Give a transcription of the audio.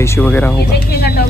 Issue वगैरह होगा।